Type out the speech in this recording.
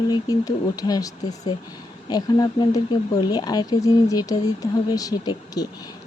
কিন্তু উঠে আসতেছে। এখন আপনাদেরকে বলি আরেকটা জিনিস যেটা দিতে হবে সেটা কি।